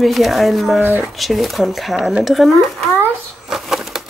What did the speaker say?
Wir hier einmal Chili con Carne drin.